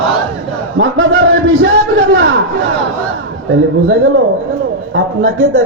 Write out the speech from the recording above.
মগবাজারের বিশাল কেবলা। তাহলে বোঝা গেল আপনাকে।